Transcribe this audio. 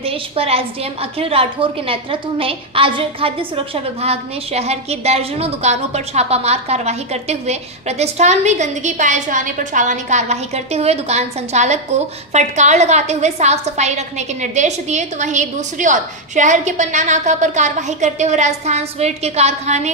निर्देश पर एसडीएम अखिल राठौर के नेतृत्व में आज खाद्य सुरक्षा विभाग ने शहर की दर्जनों दुकानों पर छापामार कार्रवाई करते हुए प्रतिष्ठान में गंदगी पाए जाने पर चालानी कार्रवाई करते हुए दुकान संचालक को फटकार लगाते हुए साफ सफाई रखने के निर्देश दिए। तो वहीं दूसरी ओर शहर के पन्ना नाका पर कार्रवाई करते हुए राजस्थान स्वीट के कारखाने।